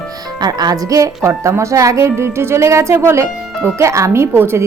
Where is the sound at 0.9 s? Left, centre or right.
Right.